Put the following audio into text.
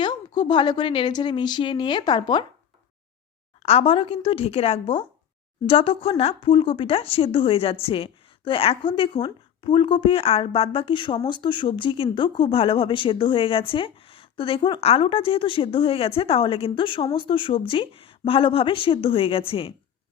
খুব ভালো করে নেড়েচেড়ে মিশিয়ে নিয়ে তারপর আবারও কিন্তু ঢেকে রাখবো যতক্ষণ না ফুলকপিটা সেদ্ধ হয়ে যাচ্ছে। তো এখন দেখুন ফুলকপি আর বাদবাকি সমস্ত সবজি কিন্তু খুব ভালোভাবে সেদ্ধ হয়ে গেছে। তো দেখুন আলুটা যেহেতু সেদ্ধ হয়ে গেছে তাহলে কিন্তু সমস্ত সবজি ভালোভাবে সেদ্ধ হয়ে গেছে।